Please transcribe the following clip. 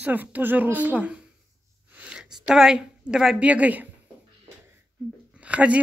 В то же русло. Вставай, давай, бегай. Ходи.